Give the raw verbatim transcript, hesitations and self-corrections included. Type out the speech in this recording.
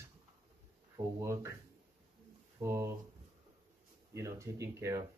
For work, for you know taking care of.